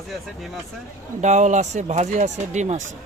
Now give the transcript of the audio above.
আছে, ডিম আছে, ডাউল আছে, ভাজি আছে, ডিম আছে।